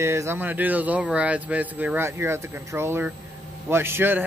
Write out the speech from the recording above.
Is I'm going to do those overrides basically right here at the controller. What should